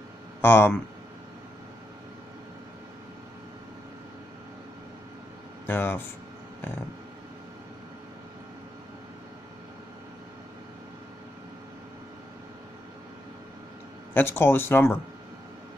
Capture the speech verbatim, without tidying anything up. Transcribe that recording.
Um, uh, um, let's call this number.